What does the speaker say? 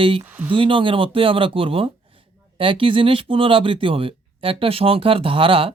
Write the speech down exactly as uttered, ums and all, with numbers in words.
এই দুই নংয়ের মতোই আমরা করব, একই জিনিস পুনরাবৃত্তি হবে। একটা সংখ্যার ধারা।